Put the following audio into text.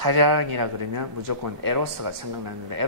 사랑이라 그러면 무조건 에로스가 생각나는데.